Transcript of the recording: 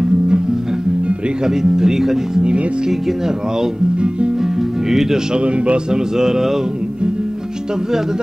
Приходит немецкий генерал и дешевым басом заорал, что вы.